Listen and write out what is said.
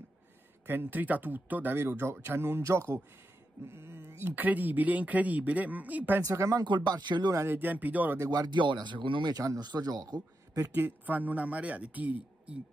che trita tutto, davvero hanno un gioco incredibile, incredibile. Io penso che manco il Barcellona dei tempi d'oro de Guardiola, secondo me, c'hanno sto gioco, perché fanno una marea di tiri.